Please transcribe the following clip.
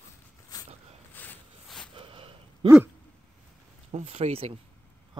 I'm freezing.